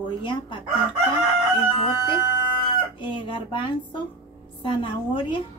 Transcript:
Papita, ejote, garbanzo, zanahoria.